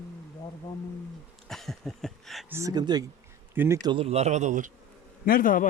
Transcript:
Larva mı? Sıkıntı yok. Günlük de olur, larva da olur. Nerede abi?